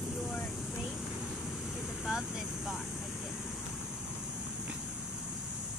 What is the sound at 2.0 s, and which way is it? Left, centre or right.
Vehicle, centre.